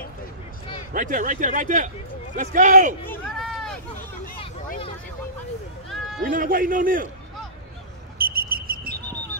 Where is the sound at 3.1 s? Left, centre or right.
Centre.